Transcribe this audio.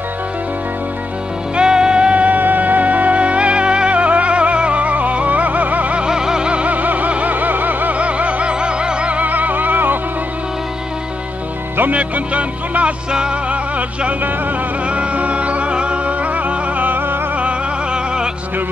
Doamne, cântă într-una să jălesc.